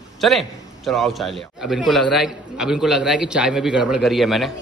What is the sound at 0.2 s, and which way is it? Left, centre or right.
A man's voice, centre.